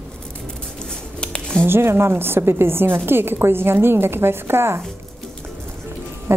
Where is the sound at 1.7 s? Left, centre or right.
Right.